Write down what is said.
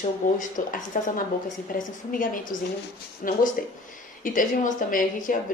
O gosto, a sensação na boca, assim, parece um formigamentozinho. Não gostei. E teve umas também aqui que